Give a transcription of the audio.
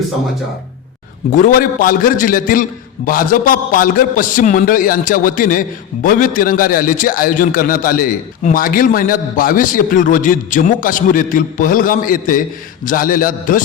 समाचार. गुरुवारी पालघर जिल्ह्यातील भाजपा पालघर पश्चिम मंडळ यांच्या वतीने भव्य तिरंगा रॅलीचे आयोजन करण्यात आले. मागील महिन्यात 22 एप्रिल रोजी जम्मू काश्मीर येथील पहलगाम येथे झालेल्या दहशत